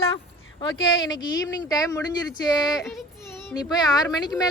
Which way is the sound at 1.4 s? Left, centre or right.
Centre.